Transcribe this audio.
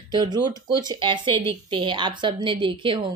तो रूट कुछ ऐसे दिखते हैं, आप सबने देखे होंगे।